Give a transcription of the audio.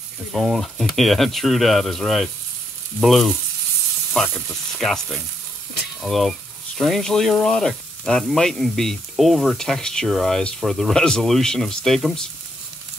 If only, yeah, true that is right. Blue. Fucking disgusting. Although, strangely erotic. That mightn't be over-texturized for the resolution of Steakums.